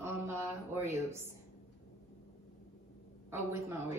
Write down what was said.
On my Oreos. Or with my Oreos.